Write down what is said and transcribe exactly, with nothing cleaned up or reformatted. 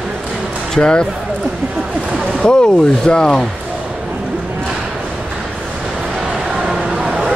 Jeff. Oh, he's down.